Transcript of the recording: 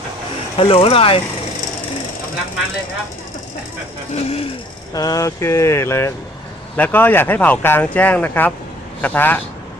ฮัลโหลหน่อย กำลังมันเลยครับ โอเคเลย แล้วก็อยากให้เผากลางแจ้งนะครับ กระทะ